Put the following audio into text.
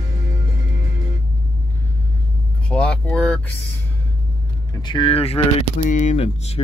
Klock Werks. Interior's very clean.